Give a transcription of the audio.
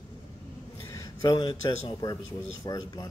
Failing the test on purpose was his first blunder.